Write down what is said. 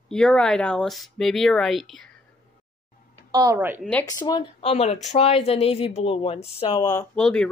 You're right, Alice. Maybe you're right. Alright, next one, I'm gonna try the navy blue one, so we'll be